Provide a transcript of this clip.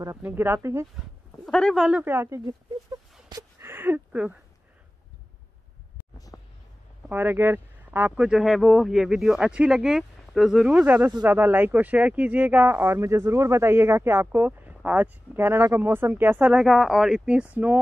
और अपने गिराते हैं, सारे बालों पे आके गिरते। तो और अगर आपको जो है वो ये वीडियो अच्छी लगे तो ज़रूर ज़्यादा से ज़्यादा लाइक और शेयर कीजिएगा और मुझे ज़रूर बताइएगा कि आपको आज कनाडा का मौसम कैसा लगा और इतनी स्नो।